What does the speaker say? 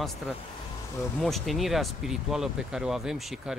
Noastră, moștenirea spirituală pe care o avem și care